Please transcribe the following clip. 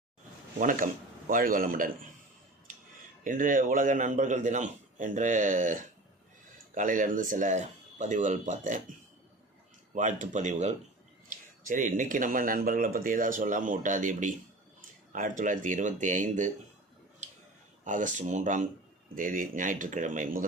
வணக்கம், வாழ்க வளமுடன். இன்று உலக நண்பர்கள் தினம் என்று காலையிலேருந்து சில பதிவுகள் பார்த்தேன், வாழ்த்து பதிவுகள். சரி, இன்றைக்கி நம்ம நண்பர்களை பற்றி ஏதாவது சொல்லாமல் விட்டா அது எப்படி? 1925 ஆகஸ்ட் 3ஆம் தேதி ஞாயிற்றுக்கிழமை முதல்.